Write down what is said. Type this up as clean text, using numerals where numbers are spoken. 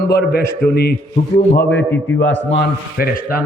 নম্বর বেষ্টনী, হুকুম হবে তৃতীয় আসমান, ফেরেশতা।